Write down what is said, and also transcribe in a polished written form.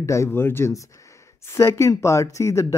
Divergence. Second part, see the